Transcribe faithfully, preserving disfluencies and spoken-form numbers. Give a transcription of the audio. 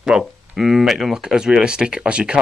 well, make them look as realistic as you can.